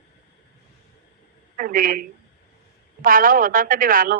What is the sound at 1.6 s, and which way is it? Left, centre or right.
Speech, right.